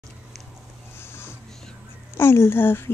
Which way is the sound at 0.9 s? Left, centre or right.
Left.